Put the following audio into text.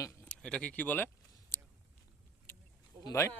এটা কি কি বলে ভাই?